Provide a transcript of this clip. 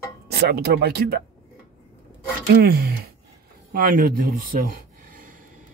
Sabe o trabalho que dá. Ai, meu Deus do céu.